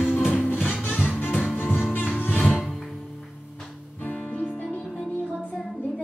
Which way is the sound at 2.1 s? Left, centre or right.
Left.